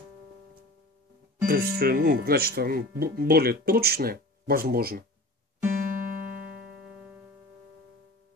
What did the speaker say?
То есть, ну, значит, оно более точное, возможно.